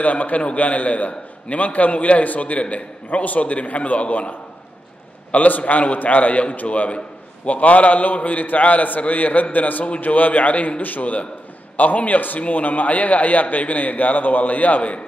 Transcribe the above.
Makana hoggaanay leedahay. Nimankaa muu Ilaahay soo diray dheh, muxuu u soo diray Maxamed oo agoon ah? Alla subxaanahu wa tacaala ayaa u jawaabay. Wa qaala, alla wuxuu yidhi tacaala sarreeye, raddan asagoo u jawaabi calayhim dushooda: ahum yaqsimuuna, ma ayaga ayaa qaybinaya? Gaalada waa la yaabe.